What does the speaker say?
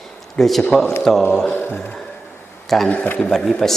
โดยเฉพาะต่อ การปฏิบัติวิปัส